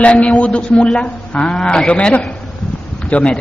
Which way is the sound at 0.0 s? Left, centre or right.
Centre.